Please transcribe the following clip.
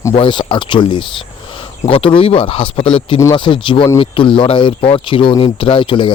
বয়স 48। গত রবিবার হাসপাতালে 3 মাসের জীবন মৃত্যুর লড়াইয়ের পর চিরনিদ্রায় চলে গেছে।